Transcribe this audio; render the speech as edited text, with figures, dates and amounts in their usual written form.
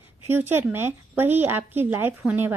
Future में वही आपकी लाइफ होने वाली।